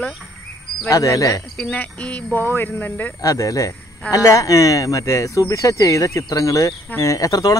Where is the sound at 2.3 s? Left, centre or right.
Left.